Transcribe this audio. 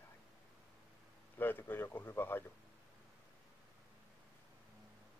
Löytyykö joku hyvä haju?